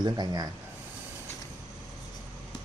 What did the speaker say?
เรื่องการงาน